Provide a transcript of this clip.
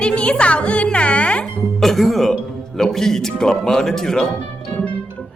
ได้มีสาวอื่นนะ เออ แล้วพี่จะกลับมานะที่รัก